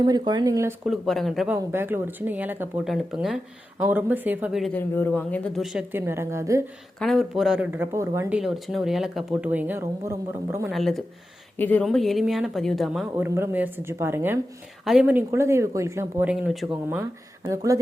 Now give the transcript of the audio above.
மாதிரி குழந்தைங்களாம் ஸ்கூலுக்கு போகிறாங்கன்றப்ப அவங்க பேக்கில் ஒரு சின்ன ஏலக்காய் போட்டு அனுப்புங்க. அவங்க ரொம்ப சேஃபாக வீடு திரும்பி வருவாங்க. எந்த துர்சக்தியும் இறங்காது. கணவர் போகிறாருன்றப்ப ஒரு வண்டியில் ஒரு சின்ன ஒரு ஏலக்காய் போட்டு வைங்க. ரொம்ப ரொம்ப ரொம்ப ரொம்ப நல்லது. இது ரொம்ப எளிமையான பதிவு தாம்மா. ஒரு முறை முயற்சி செஞ்சு பாருங்கள். அதே மாதிரி நீங்கள் குலதெய்வ கோயிலுக்குலாம் போகிறீங்கன்னு வச்சுக்கோங்கம்மா. அந்த குலதெய்வ